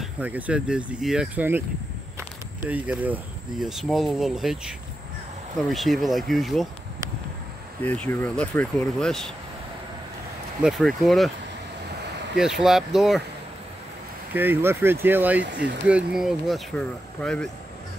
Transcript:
Like I said, there's the EX on it. Okay, you got the smaller little hitch, the receiver like usual. There's your left rear quarter glass, left rear quarter, gas flap door. Okay, left rear taillight is good, more or less for a private.